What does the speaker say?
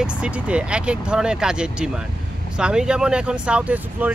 সিটিতে এক এক ধরনের কাজের ডিমান্ড। সো আমি যেমন এখন সাউথ ইস্ট।